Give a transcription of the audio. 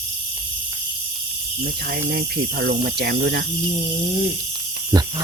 ไม่ใช่แม่งผีพาลงมาแจมด้วยนะ นั่น